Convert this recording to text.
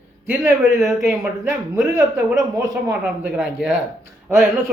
திருநெல்வேலியில் இருக்கவங்க மட்டும்தான் மிருகத்தை விட மோசமாக நடந்துக்கிறாங்க. அதான் என்ன.